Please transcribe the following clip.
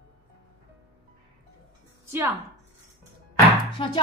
酱，上酱。